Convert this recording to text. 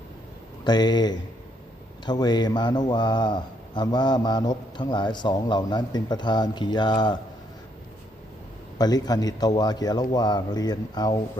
เต ทเว มานวา อันว่ามาณพทั้งหลายสองเหล่านั้นเป็นประธานกิริยา ปริคคหิตวา กิริยาระหว่างเรียนเอา